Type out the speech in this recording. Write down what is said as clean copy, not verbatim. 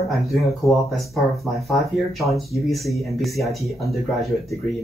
I'm doing a co-op as part of my 5-year joint UBC and BCIT undergraduate degree